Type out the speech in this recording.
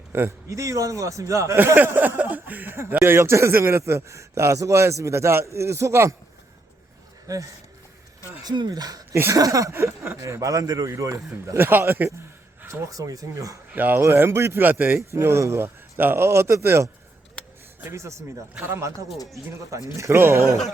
2대2로 하는 것 같습니다. 자, 역전승을 했어요. 자, 수고하셨습니다. 자, 소감. 힘듭니다. 네, 말한 대로 이루어졌습니다. 정확성이 생명. 야, 오늘 MVP 같아, 김영호 선수가. 자, 어땠어요? 재밌었습니다. 사람 많다고 이기는 것도 아닌데. 그럼.